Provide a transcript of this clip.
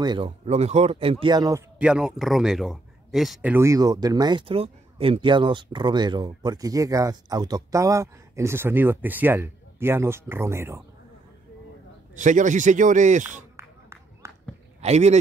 Romero, lo mejor en pianos, Piano Romero. Es el oído del maestro en Pianos Romero, porque llegas a octava en ese sonido especial, Pianos Romero. Señoras y señores, ahí viene.